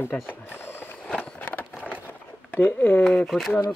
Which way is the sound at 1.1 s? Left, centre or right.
Left.